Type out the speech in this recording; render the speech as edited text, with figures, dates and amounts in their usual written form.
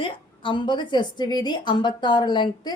50 chest വീതി, 56 length.